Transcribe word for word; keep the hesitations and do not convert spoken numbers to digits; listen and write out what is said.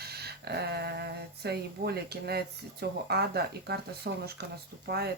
е, цієї болі, кінець цього ада, і карта солнышка наступає.